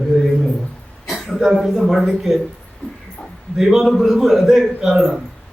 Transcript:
ಬೇರೆ ಏನೂ ಇಲ್ಲ. ಮತ್ತೆ ಆ ಕೆಲಸ ಮಾಡಲಿಕ್ಕೆ ದೈವಾನುಗ್ರಹವೂ ಅದೇ ಕಾರಣ.